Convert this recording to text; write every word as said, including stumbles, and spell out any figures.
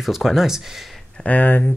Feels quite nice. And